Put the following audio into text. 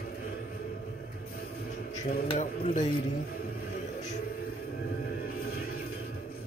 Chilling out with lady. Yes.